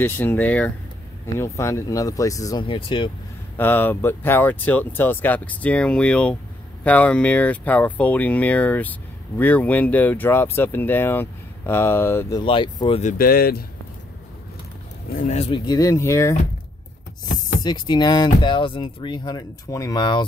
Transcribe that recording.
There, and you'll find it in other places on here too. But power tilt and telescopic steering wheel, power mirrors, power folding mirrors, rear window drops up and down, the light for the bed. And as we get in here, 69,320 miles.